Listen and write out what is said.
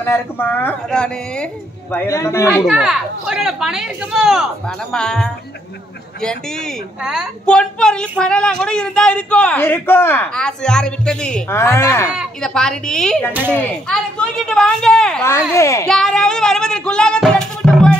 இருக்குமா? அதானே. ஒரு பணம் இருக்குமோ? பணமா? ஏண்டி பொன் பொருள் பணம்லாம் கூட இருந்தா இருக்கும். இருக்கும். ஆசை யாரு விட்டது? இத பாருடி. அதை தூக்கிட்டு வாங்க. வாங்க. யாராவது வருவதற்குள்ளாக எடுத்து விட்டு.